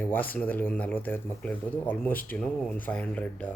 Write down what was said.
ವಾಸನದಲ್ಲಿ ಒಂದು 40-50 ಮಕ್ಕಳಿರ್ಬೋದು. ಆಲ್ಮೋಸ್ಟ್ ಒಂದು 500.